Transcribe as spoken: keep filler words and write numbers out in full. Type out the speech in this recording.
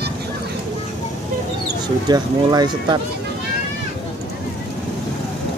Sudah mulai start.